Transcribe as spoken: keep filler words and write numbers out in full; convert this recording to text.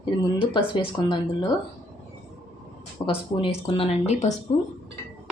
ఇది ముందు పసుపు వేసుకుందాం. ఇందులో ఒక స్పూన్ వేసుకున్నానండి పసుపు.